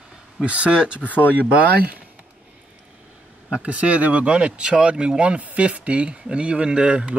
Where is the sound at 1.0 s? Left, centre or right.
Left.